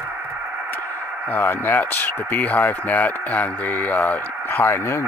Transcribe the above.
nets, the beehive net and the high noon